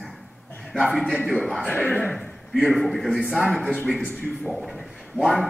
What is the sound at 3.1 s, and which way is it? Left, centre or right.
Speech, centre.